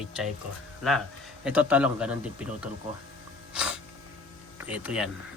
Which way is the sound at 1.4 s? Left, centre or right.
Centre.